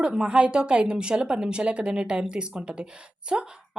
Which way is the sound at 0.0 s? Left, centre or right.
Centre.